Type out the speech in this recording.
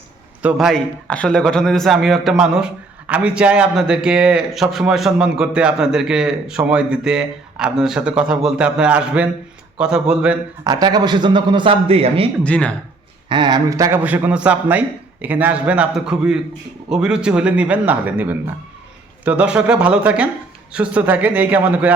তো ভাই, আসলে ঘটনা হচ্ছে আমিও একটা মানুষ, আমি চাই আপনাদেরকে সবসময় সম্মান করতে, আপনাদেরকে সময় দিতে, আপনাদের সাথে কথা বলতে। আপনারা আসবেন, কথা বলবেন। আর টাকা পয়সার জন্য কোনো চাপ দিই আমি? জি না। হ্যাঁ, আমি টাকা পয়সার কোনো চাপ নাই। এখানে আসবেন, আপনি খুবই অভিরুচি হলে নেবেন, না হলে নেবেন না। তো দর্শকরা ভালো থাকেন, সুস্থ থাকেন, এই কামনা করে।